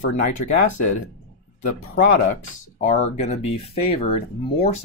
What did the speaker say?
For nitric acid, the products are going to be favored more.